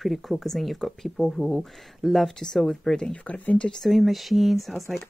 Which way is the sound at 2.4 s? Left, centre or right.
Centre.